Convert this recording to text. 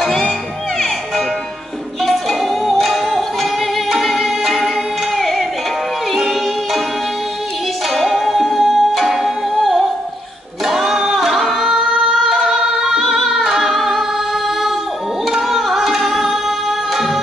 ね。